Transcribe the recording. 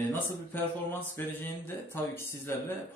Nasıl bir performans vereceğini de tabii ki sizlerle